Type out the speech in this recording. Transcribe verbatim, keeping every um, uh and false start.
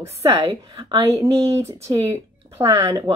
So I need to plan what